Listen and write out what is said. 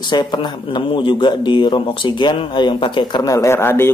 Saya pernah nemu juga di ROM Oxygen yang pakai kernel RAD.